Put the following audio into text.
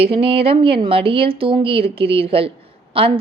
வெகுநேரம் என் மடியில் தூங்கியிருக்கிறீர்கள். அந்த.